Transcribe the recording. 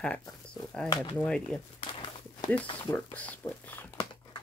Pack, so I have no idea if this works, but.